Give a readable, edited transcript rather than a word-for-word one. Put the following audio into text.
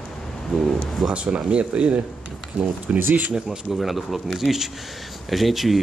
Do racionamento aí, né? Que não existe, né? Que o nosso governador falou que não existe. A gente